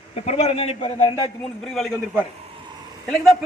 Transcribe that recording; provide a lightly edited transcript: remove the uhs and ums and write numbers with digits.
இப்ப பிரபாகரன் என்ன நினைப்பாரு? நான் 2003க்கு பிறகு வேலைக்கு வந்திருப்பாரு. எனக்கு தான்.